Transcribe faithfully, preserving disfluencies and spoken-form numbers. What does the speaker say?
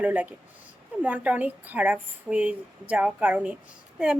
লাগে। মনটা অনেক খারাপ হয়ে যাওয়ার কারণে তাই।